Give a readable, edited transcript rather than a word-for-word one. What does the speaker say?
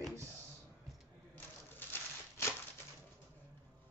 Base.